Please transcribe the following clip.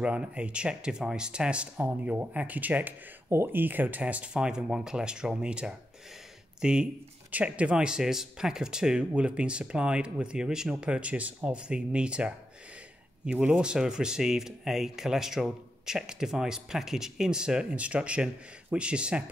Run a check device test on your Accu-Chek or EcoTest 5-in-1 cholesterol meter. The check devices, pack of two, will have been supplied with the original purchase of the meter. You will also have received a cholesterol check device package insert instruction, which is separate.